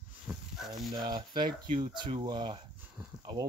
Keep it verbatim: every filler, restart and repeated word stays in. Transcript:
And uh, thank you to, uh, I won't.